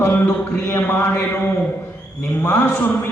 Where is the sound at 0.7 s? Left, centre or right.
Left.